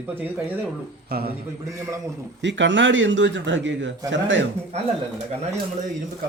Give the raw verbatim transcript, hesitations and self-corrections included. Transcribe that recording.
ഇപ്പൊ ചെയ്ത് കഴിഞ്ഞതേ ഉള്ളൂ. ഇനിയിപ്പോ ഇവിടെ നമ്മളങ്ങ് കൊണ്ടുപോകും. ഈ കണ്ണാടി എന്ത് വെച്ചുണ്ടാക്കിയേക്കുക? ചിരട്ടയോ? അല്ല അല്ല അല്ല, കണ്ണാടി നമ്മൾ ഇരുമ്പ്.